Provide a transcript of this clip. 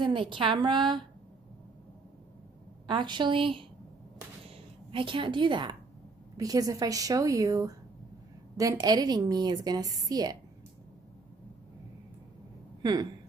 In the camera, actually, I can't do that because if I show you, then editing me is gonna see it.